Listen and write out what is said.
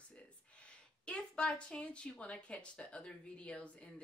If by chance you want to catch the other videos in